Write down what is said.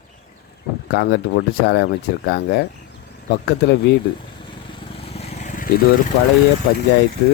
Concrete போட்டு சாலை அமைச்சிருக்காங்க. பக்கத்தில் வீடு. இது ஒரு பழைய பஞ்சாயத்து.